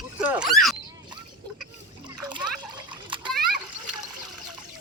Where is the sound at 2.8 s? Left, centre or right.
Centre.